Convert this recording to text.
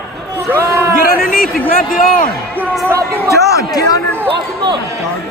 Get underneath and grab the arm. Doug, get under. Walk him up.